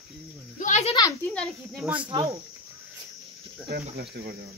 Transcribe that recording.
लु आइज न, हामी तिनजना खिच्ने मन छ हौ।